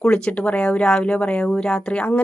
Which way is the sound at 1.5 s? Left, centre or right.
Centre.